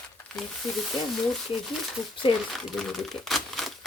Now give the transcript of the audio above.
Next ಇದಕ್ಕೆ 3 KG ಉಪ್ಪು ಸೇರಿಸ್ತಿದ್ದೀನಿ ಇದಕ್ಕೆ.